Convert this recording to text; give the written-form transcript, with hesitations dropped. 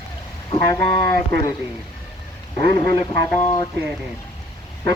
ক্ষমা করে দিন, ভুল হলে ক্ষমা চেয়ে নিন।